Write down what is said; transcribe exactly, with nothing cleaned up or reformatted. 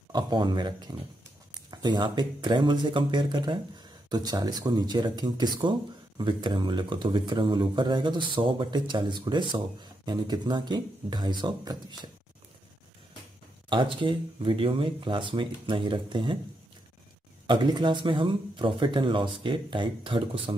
Upon में रखेंगे। तो यहाँ पे क्रय मूल्य से कंपेयर कर रहा है तो चालीस को नीचे रखेंगे, किसको, विक्रय मूल्य को। तो विक्रय मूल्य ऊपर रहेगा तो सौ बटे चालीस गुणे सौ यानी कितना की ढाई सौ प्रतिशत। आज के वीडियो में क्लास में इतना ही रखते हैं। अगली क्लास में हम profit and loss के टाइप थर्ड को समझ।